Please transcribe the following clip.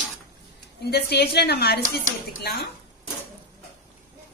இந்த ஸ்டேஜ்ல நம்ம அரிசி சேர்த்துக்கலாம்.